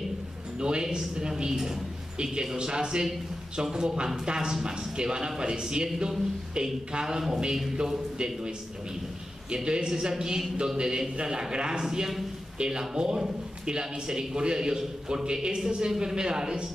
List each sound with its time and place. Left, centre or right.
0.6 s a woman's voice: right
9.7 s a woman's voice: centre